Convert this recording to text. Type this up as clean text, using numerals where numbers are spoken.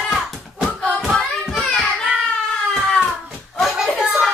O